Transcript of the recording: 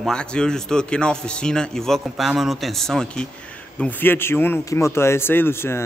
Max e hoje estou aqui na oficina e vou acompanhar a manutenção aqui de um Fiat Uno. Que motor é esse aí, Luciano?